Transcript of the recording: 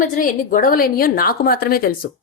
మధ్యన ఎన్ని గొడవలైనాయో నాకు మాత్రమే తెలుసు.